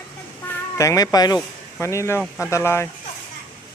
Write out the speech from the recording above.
แตงไม่ไปลูกมานี่เร็วอันตราย